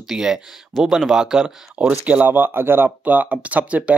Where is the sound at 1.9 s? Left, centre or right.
Right.